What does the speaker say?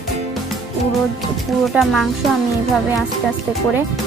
পুরোটা মাংস আমি এভাবে আস্তে আস্তে করে।